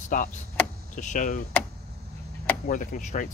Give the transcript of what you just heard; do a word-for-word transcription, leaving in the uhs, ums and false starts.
Stops to show where the constraints.